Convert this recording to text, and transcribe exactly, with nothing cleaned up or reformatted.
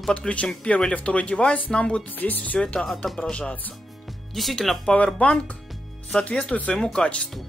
Подключим первый или второй девайс, нам будет здесь все это отображаться. Действительно, Powerbank соответствует своему качеству.